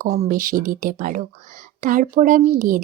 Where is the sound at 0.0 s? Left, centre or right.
Right.